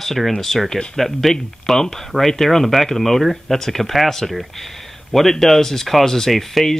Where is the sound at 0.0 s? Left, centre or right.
Centre.